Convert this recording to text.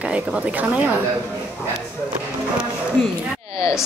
Kijken wat ik ga nemen. Yes.